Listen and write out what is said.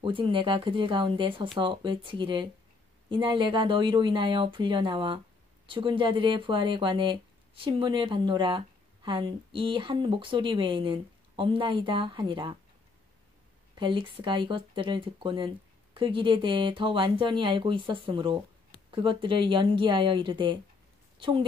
오직 내가 그들 가운데 서서 외치기를 이날 내가 너희로 인하여 불려나와 죽은 자들의 부활에 관해 신문을 받노라 한 이 한 목소리 외에는 없나이다 하니라. 벨릭스가 이것들을 듣고는 그 길에 대해 더 완전히 알고 있었으므로 그것들을 연기하여 이르되.